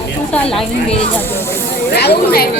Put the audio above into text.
Line বেড়ে যাবে।